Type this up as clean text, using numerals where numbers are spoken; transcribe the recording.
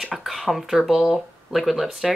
A comfortable liquid lipstick.